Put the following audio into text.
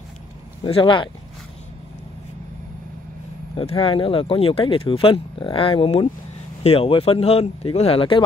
Để xem lại. Thứ hai nữa là có nhiều cách để thử phân. Ai mà muốn hiểu về phân hơn thì có thể là kết.